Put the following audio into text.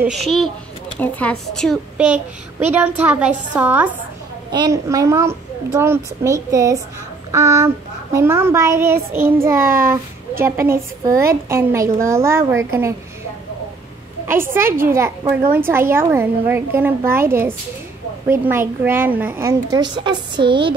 Sushi. It has too big. We don't have a sauce, and my mom don't make this. My mom buy this in the Japanese food, and my Lola, we're gonna. I said you that we're going to Ayala and we're gonna buy this with my grandma. And there's a seed.